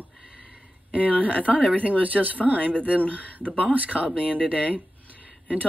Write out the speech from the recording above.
And I thought everything was just fine, but then the boss called me in today and told